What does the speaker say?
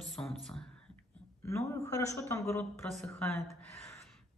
Солнце. Ну и хорошо там грунт просыхает.